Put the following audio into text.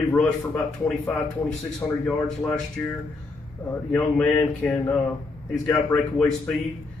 He rushed for about 2,500, 2,600 yards last year. The young man he's got breakaway speed.